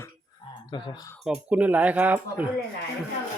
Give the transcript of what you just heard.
ก็ขอบคุณหลายๆครับ ขอบคุณหลายๆนะคะ